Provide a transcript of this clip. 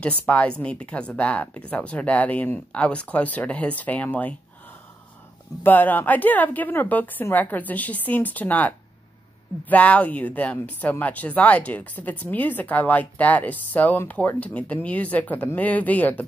Despised me because of that, because I was her daddy and I was closer to his family. But I've given her books and records, and she seems to not value them so much as I do. Because if it's music I like, that is so important to me. The music or the movie or the